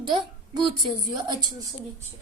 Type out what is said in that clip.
Burada boot yazıyor. Açılışa geçiyor.